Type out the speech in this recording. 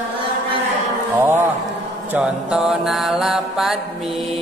Oh, contohna lapad.